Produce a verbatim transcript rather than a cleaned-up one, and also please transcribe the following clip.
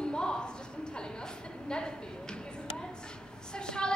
Ma has just been telling us that Netherfield is let. So Charlotte.